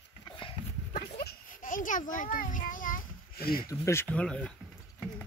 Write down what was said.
Cov niam tus npej kawg lawm.